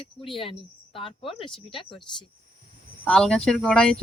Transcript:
কুড়িয়ে আনি, তারপর রেসিপিটা করছি। তাল গাছের গোড়ায়।